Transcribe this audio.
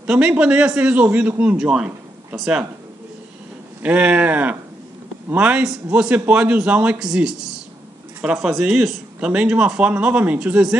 Também poderia ser resolvido com um join, tá certo? Mas você pode usar um exists para fazer isso também de uma forma, novamente, os exemplos.